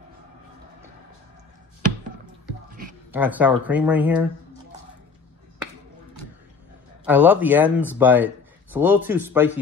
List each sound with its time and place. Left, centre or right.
2.7 s a sound: right
3.1 s speech: centre
7.1 s speech: centre